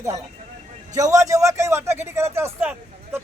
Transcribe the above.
झाला. जेव्हा जेव्हा काही वाटाघाटी करायच्या असतात तर.